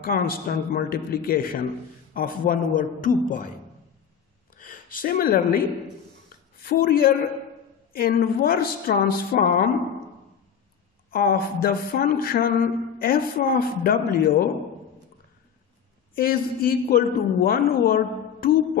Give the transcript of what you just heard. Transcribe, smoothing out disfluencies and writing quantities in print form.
Constant multiplication of 1 over 2 pi. Similarly, Fourier inverse transform of the function f of w is equal to 1 over 2.